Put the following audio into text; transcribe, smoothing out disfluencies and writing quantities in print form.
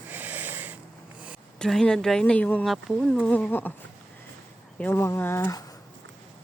Dry na dry na yung mga puno. Yung mga